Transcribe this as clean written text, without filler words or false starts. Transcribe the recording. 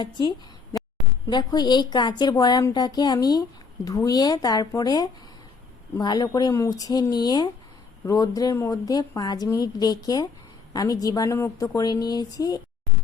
দেখাচ্ছি। দেখো, এই কাঁচের বয়ামটাকে আমি ধুয়ে তারপরে ভালো করে মুছে নিয়ে রৌদ্রের মধ্যে 5 মিনিট রেখে আমি জীবাণুমুক্ত করে নিয়েছি।